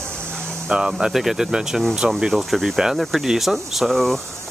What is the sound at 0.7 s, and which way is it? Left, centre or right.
Speech, centre.